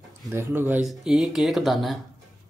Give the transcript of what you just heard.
देख लो गाइस, एक एक दाना है।